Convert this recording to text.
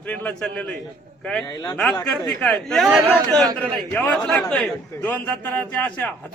ट्रेनला चाललेलं आहे. काय नाद करते काय, तसं आमच्या जत्रेला यावंच लागतंय. दोन जत्राच्या अशा.